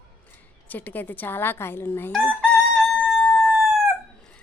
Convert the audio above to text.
చెట్టుకైతే చాలా కాయలు ఉన్నాయి.